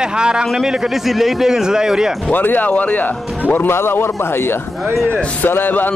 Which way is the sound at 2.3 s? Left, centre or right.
Left.